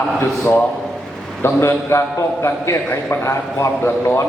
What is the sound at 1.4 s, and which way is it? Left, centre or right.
A man's voice, left.